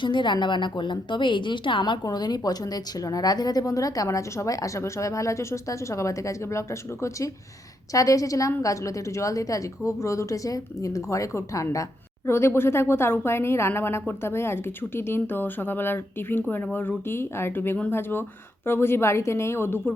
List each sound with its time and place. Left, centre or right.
0.1 s a woman's voice: left
12.3 s speech: left